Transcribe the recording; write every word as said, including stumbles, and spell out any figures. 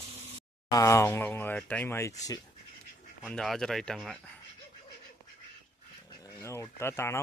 அவங்க அவங்க டைம் ஆயிடுச்சு, வந்து ஆஜராயிட்டாங்க. விட்டா தானாக.